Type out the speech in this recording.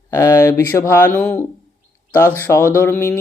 বৃষভানু তার সহধর্মিণী।